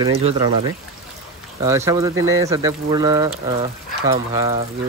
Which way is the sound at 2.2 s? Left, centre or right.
Right.